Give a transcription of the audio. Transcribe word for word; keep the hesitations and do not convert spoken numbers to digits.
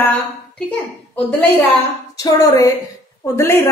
ठीक है, ओदलई रा, छोड़ो रे, ओदलई।